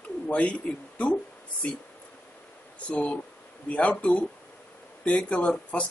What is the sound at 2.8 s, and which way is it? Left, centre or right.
Speech, centre.